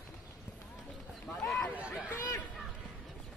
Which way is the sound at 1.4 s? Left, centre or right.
Centre.